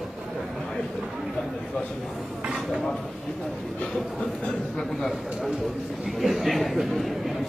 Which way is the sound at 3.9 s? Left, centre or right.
Centre.